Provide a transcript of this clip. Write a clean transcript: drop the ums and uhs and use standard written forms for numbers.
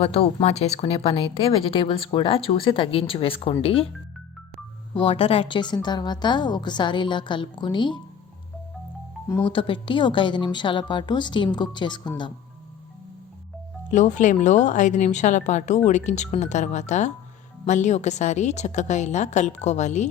ఉప్మా చేసుకునే పని అయితే వెజిటేబుల్స్ కూడా చూసి తగ్గించి వేసుకోండి. వాటర్ యాడ్ చేసిన తర్వాత ఒకసారి ఇలా కలుపుకుని మూత పెట్టి ఒక 5 నిమిషాల పాటు స్టీమ్ కుక్ చేసుకుందాం. లో ఫ్లేమ్లో 5 నిమిషాల పాటు ఉడికించుకున్న తర్వాత మళ్ళీ ఒకసారి చక్కగా ఇలా కలుపుకోవాలి.